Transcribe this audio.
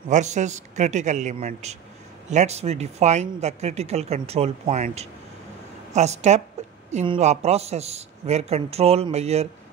Versus critical limit. Let's we define the critical control point. A step in a process where control measure